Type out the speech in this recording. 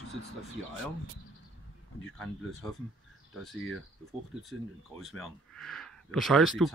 Sitzt auf 4 Eiern und ich kann bloß hoffen, dass sie befruchtet sind und groß werden. Das heißt, du